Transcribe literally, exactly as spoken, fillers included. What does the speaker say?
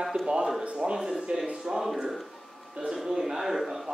Have to bother. As long as it's getting stronger, doesn't really matter if I'm